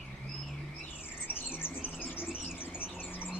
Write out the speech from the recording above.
(no speech)